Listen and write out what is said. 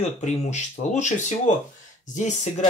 преимущество. Лучше всего здесь сыграть.